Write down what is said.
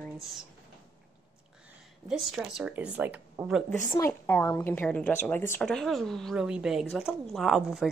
This dresser is like, this is my arm compared to the dresser. Like, this dresser is really big, so that's a lot of